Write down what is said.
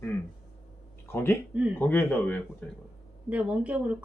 응. 거기? 응. 거기에다 왜 꽂아 이거? 내 원격으로.